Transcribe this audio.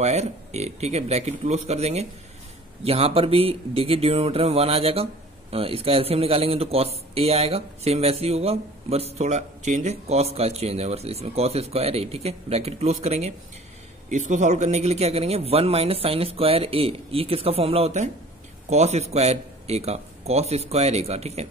ए, ठीक है। Bracket close कर देंगे। यहाँ पर भी देखिए डिनोमिनेटर में 1 आ जाएगा, इसका एलसीएम निकालेंगे तो कॉस ए आएगा, सेम वैसे ही होगा, बस थोड़ा चेंज है, कॉस का चेंज है बस इसमें, कॉस स्क्वायर ए, ठीक है। ब्रैकेट क्लोज करेंगे। इसको सॉल्व करने के लिए क्या करेंगे, 1 minus sine square ए, ये किसका फॉर्मूला होता है, कॉस स्क्वायर ए का, कॉस स्क्वायर ए का, ठीक है।